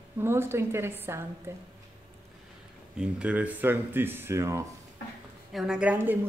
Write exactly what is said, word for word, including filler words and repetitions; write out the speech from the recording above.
Molto interessante. Interessantissimo. È una grande.